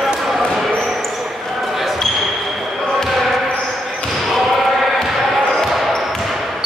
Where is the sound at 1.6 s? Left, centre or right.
Centre.